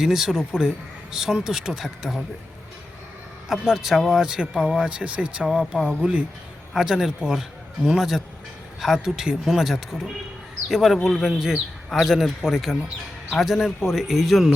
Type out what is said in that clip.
জিনিসের ওপরে সন্তুষ্ট থাকতে হবে। আপনার চাওয়া আছে, পাওয়া আছে, সেই চাওয়া পাওয়াগুলি আজানের পর মোনাজাত, হাত উঠিয়ে মোনাজাত করুন। এবারে বলবেন যে আজানের পরে কেন? আজানের পরে এই জন্য।